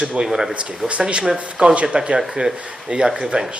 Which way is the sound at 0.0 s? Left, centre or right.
Centre.